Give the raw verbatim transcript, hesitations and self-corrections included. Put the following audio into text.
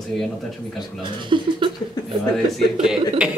Si ya no tacho mi calculadora, me va a decir que.